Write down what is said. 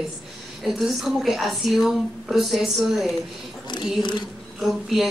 Entonces como que ha sido un proceso de ir rompiendo.